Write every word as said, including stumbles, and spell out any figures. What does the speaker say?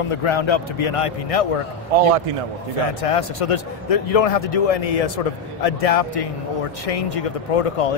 From the ground up to be an I P network. you, All I P network. You got it. Fantastic. So there's there, you don't have to do any uh, sort of adapting or changing of the protocol.